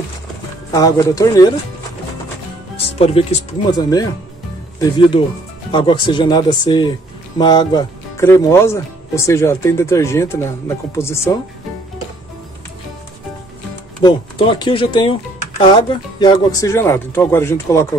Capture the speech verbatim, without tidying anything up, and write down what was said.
A água da torneira. Vocês podem ver que espuma também, ó, devido à água oxigenada ser uma água cremosa, ou seja, ela tem detergente na, na composição. Bom, então aqui eu já tenho a água e a água oxigenada. Então agora a gente coloca